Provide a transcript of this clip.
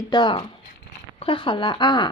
的，快好了啊。